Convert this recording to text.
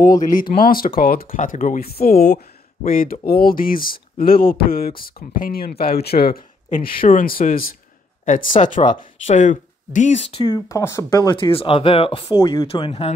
World Elite MasterCard Category 4 with all these little perks, companion voucher, insurances, etc. So these two possibilities are there for you to enhance.